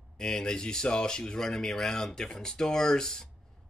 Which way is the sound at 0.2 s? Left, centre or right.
Centre.